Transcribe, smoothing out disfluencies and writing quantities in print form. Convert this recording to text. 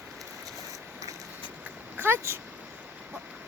Kaç?